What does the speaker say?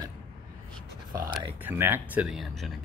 If I connect to the engine